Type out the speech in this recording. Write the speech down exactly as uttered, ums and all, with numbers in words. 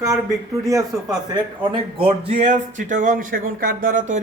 Victoria sofa set, অনেক gorgeous, Chittagong সেগুন কাঠ দ্বারা তৈরি।